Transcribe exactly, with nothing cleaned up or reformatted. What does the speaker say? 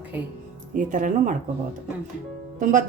Okay ಈ ಥರನೂ ಮಾಡ್ಕೋಬೋದು. ತುಂಬ.